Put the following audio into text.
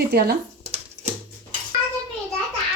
त्याला.